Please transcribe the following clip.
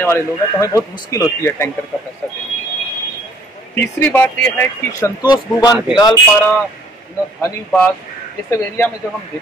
वाले लोग हैं, तो हमें बहुत मुश्किल होती है टैंकर का पैसा देने में। तीसरी बात यह है कि संतोष भुवन, बिलालपारा, धानी बाग, ये सब एरिया में जब हम